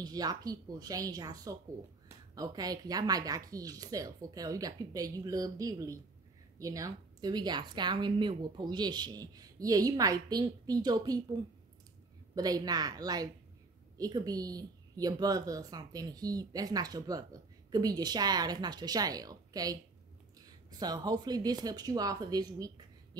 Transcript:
Y'all people, change y'all circle, okay? Because y'all might got kids yourself, okay? Or you got people that you love dearly, you know? Then we got Skyrim Mirror position. Yeah, you might think these your people, but they not. Like, it could be your brother or something. That's not your brother. It could be your child. That's not your child, okay? So hopefully this helps you all for this week.